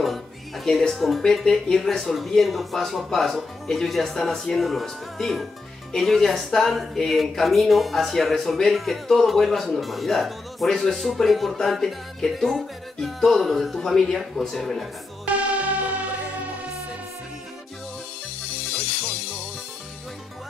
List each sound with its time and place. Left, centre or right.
0.8 s speech: centre
15.2 s music: right